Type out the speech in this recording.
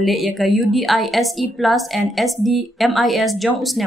Leh ïa ka UDISE Plus and SDMIS jong u snem.